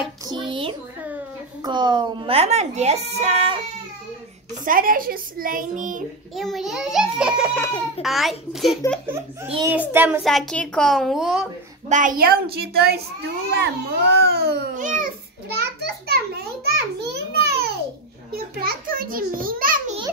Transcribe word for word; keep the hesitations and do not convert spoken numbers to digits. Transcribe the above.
Aqui com Mamandessa, Sara Gislaine e Murilo. Ai. E estamos aqui com o Baião de Dois do Amor. E os pratos também da Minnie. E o prato de mim da Minnie.